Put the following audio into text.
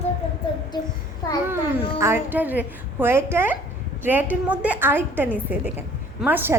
আরেকটা হোয়াইট আর রেডের মধ্যে আরেকটা নিচে দেখেন, মাশাআল্লাহ।